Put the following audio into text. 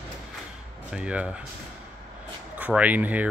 A crane here.